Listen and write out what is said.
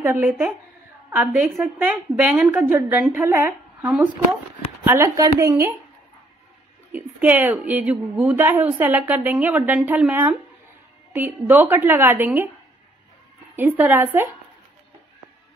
कर लेते हैं। आप देख सकते हैं बैंगन का जो डंठल है हम उसको अलग कर देंगे, इसके ये जो गूदा है उसे अलग कर देंगे और डंठल में हम 2 कट लगा देंगे इस तरह से।